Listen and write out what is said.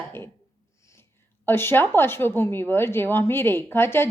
आहे. अशा पार्श्वभूमीवर जेव्हा मी रेखाच्या.